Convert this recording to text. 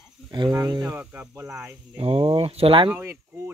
เออ แต่ว่าก็บ่หลายหั้นเด้ โอ้ ส่วนหลาย เฮาเฮ็ดคู